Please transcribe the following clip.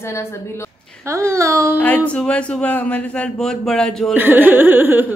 ना सभी लोग। हेलो। आज सुबह सुबह हमारे साथ बहुत बड़ा झोल हो रहा है।